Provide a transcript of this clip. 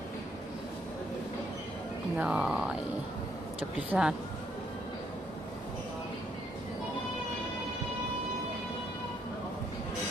Vay. Çok güzel.